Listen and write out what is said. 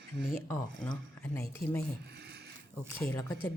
อันนี้ออกเนาะอันไหนที่ไม่ โอเคเราก็จะ